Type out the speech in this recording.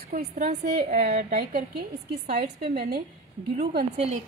इसको इस तरह से डाई करके इसकी साइड्स पे मैंने ग्लू गन से।